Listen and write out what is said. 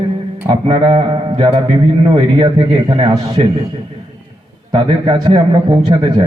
আপনারা যারা বিভিন্ন এরিয়া থেকে এখানে আসছেন তাদের কাছে আমরা পৌঁছাতে চাই।